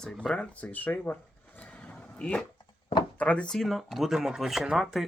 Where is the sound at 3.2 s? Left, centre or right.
Left.